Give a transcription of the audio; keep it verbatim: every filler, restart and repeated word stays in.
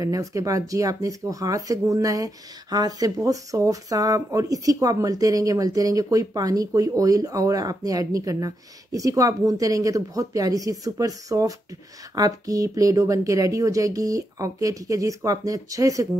करना है। उसके बाद जी आपने इसको हाथ से गूंदना है, हाथ से बहुत सॉफ्ट सा, और इसी को आप मलते रहेंगे मलते रहेंगे, कोई पानी कोई ऑयल और आपने ऐड नहीं करना। इसी को आप गूंदते रहेंगे तो बहुत प्यारी सी सुपर सॉफ्ट आपकी प्ले डो बन के रेडी हो जाएगी। ओके ठीक है जी, इसको आपने अच्छे से गूंद।